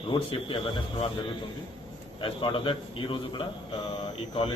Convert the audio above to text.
Road safety awareness programme జరుగుతుంది. As part of that ఈ రోజు కూడా ఈ కాలేజ్.